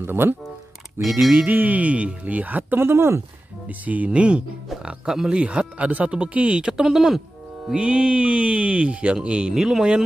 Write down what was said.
Teman-teman, widih widih, lihat teman-teman. Di sini kakak melihat ada satu bekicot teman-teman. Wih, yang ini lumayan.